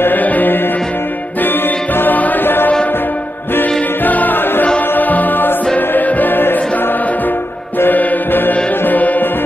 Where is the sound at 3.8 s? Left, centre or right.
Left.